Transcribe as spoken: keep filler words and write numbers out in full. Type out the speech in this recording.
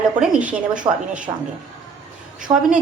ভালো করে মিশিয়ে নেব সোয়াবিনের সঙ্গে। সোয়াবিনের।